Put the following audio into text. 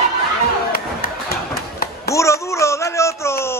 Duro, duro, dale otro.